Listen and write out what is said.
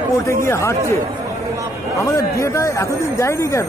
কোর্টে গিয়ে হাঁটছে, আমাদের ডিএটা এতদিন দেয়নি কেন?